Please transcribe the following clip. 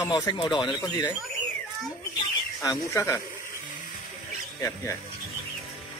Màu xanh màu đỏ này là con gì đấy? À, ngũ sắc à? Đẹp nhỉ.